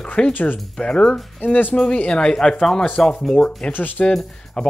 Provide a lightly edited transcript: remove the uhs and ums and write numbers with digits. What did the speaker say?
Creatures better in this movie, and I found myself more interested about